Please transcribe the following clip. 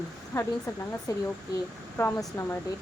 அப்படின்னு சொல்கிறாங்க. சரி ஓகே ப்ராமிஸ், நம்ம டேட்.